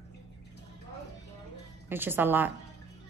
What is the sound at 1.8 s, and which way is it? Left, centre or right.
Speech, centre.